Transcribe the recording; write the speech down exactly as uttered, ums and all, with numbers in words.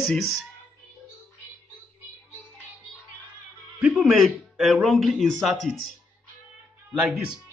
People may uh, wrongly insert it like this.